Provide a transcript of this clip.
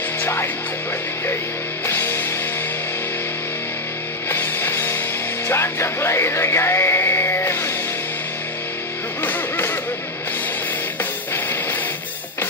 Time to play the game. Time to play the game!